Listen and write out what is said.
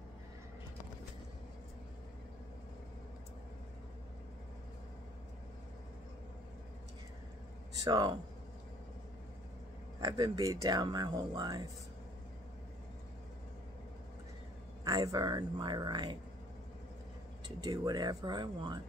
So, I've been beat down my whole life. I've earned my right to do whatever I want.